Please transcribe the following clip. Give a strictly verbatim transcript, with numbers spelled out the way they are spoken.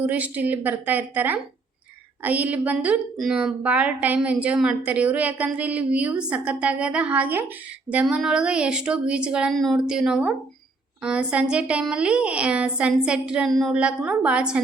Tourist ಇಲ್ಲಿ ಬರ್ತಾ ಇರ್ತಾರ. ಇಲ್ಲಿ ಬಂದು ಬಹಳ ಟೈಮ್ ಎಂಜಾಯ್ ಮಾಡ್ತಾರೆ ಇವರು. ಯಾಕಂದ್ರೆ ಇಲ್ಲಿ ವ್ಯೂ ಸಖತ್ತಾಗ್ಯದ. ಹಾಗೆ ದಮನ್ ಒಳಗ ಎಷ್ಟೋ ಬೀಚ್ ಗಳನ್ನ ನೋಡ್ತೀವಿ ನಾವು. ಸಂಜೆ ಟೈಮ್ ಅಲ್ಲಿ ಸನ್ಸೆಟ್ ನೋಡ್ಲಾಕನು ಬಹಳ.